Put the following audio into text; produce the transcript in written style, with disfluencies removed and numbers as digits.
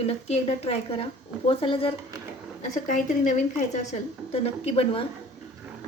नक्की एकदा ट्राय करा. उपवासाला जर असं काहीतरी नवीन खायचं असेल तर नक्की बनवा.